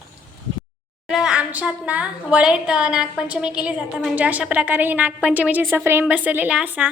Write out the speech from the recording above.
तर आमच्यात ना वळेत नागपंचमी केली जाते, म्हणजे अशा प्रकारे ही नागपंचमीची फ्रेम बसवलेली असा.